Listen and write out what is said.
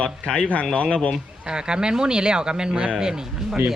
อดขายอยู่ข้างหน้องครับผม คันแม่นหมู่นี่แล้วก็แม่นเมิดเด้นี่มันบ่ นี่